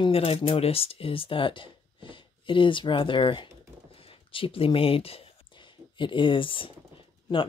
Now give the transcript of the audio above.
Thing that I've noticed is that it is rather cheaply made. It is not